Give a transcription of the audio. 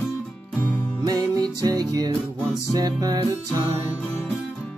Made me take it one step at a time.